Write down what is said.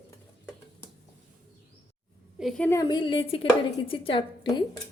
এখানে আমি লেচি কেটে রেখেছি 4টি।